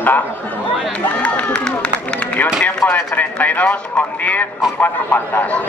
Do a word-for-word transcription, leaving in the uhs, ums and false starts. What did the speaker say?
Y un tiempo de treinta y dos con diez con cuatro faltas.